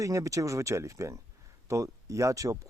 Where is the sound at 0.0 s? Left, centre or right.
Right.